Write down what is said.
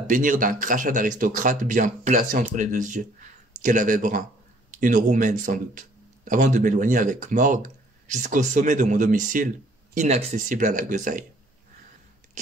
Bénir d'un crachat d'aristocrate bien placé entre les deux yeux, qu'elle avait brun, une Roumaine sans doute, avant de m'éloigner avec Morgue jusqu'au sommet de mon domicile, inaccessible à la gueusaille.